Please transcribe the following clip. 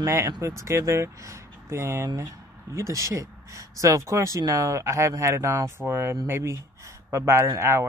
Matte and put together, then you the shit. So of course, you know, I haven't had it on for maybe about an hour.